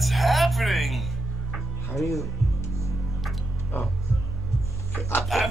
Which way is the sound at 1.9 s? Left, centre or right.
Left.